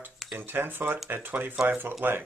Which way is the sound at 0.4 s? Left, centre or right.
Right.